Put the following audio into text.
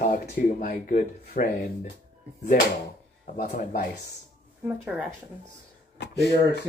Talk to my good friend Zerl about some advice. How much are rations? They are.